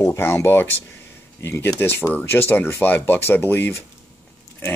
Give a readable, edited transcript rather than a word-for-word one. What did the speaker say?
4-pound box. You can get this for just under $5, I believe.